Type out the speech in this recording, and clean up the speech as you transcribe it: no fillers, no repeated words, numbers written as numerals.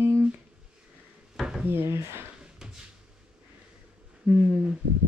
Here.